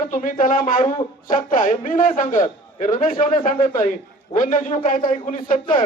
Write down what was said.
तुम्ही त्याला मारू शकता. हे मी नाही सांगत, हे रमेश येवले सांगत नाही. वन्यजीव कायदा 1970.